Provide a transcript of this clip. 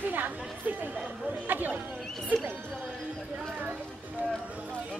Sypejte. A dělej. Sypej.